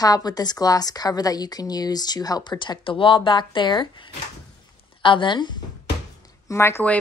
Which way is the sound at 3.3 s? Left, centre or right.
Left.